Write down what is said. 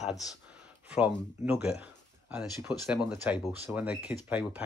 Pads from Nugget, and then she puts them on the table, so when the kids play with